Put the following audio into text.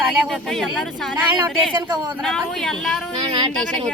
ಎಲ್ಲಾರು. ನಾವು ಎಲ್ಲಾರು.